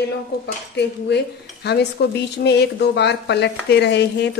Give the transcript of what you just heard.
करेलों को पकते हुए हम इसको बीच में एक दो बार पलटते रहे हैं। तो।